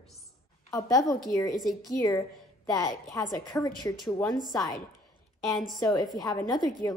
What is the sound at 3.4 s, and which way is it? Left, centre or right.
Speech, centre.